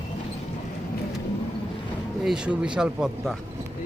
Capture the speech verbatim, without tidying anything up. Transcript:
এই সুবিশাল পদ্মা।